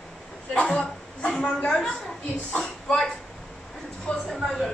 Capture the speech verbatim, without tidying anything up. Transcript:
Should I call up some mungos? Yes. Right. I should call some mungos.